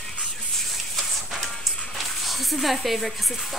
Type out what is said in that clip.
This is my favorite because it's the